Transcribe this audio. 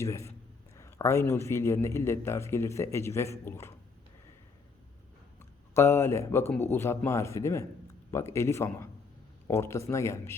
Ecvef. Aynul fiil yerine illetli harf gelirse ecvef olur. Kale. Bakın bu uzatma harfi değil mi? Bak elif ama. Ortasına gelmiş.